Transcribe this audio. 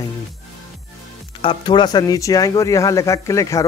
आप थोड़ा सा नीचे आएंगे और यहाँ लिखा क्लिक here.